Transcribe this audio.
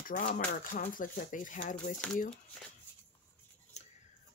drama or conflict that they've had with you.